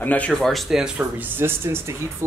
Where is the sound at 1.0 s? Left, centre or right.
Right.